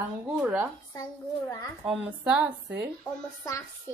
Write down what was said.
Sangura. Sangura. Omusaasi. Omusaasi.